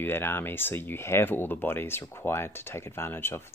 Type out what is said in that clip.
That army so you have all the bodies required to take advantage of.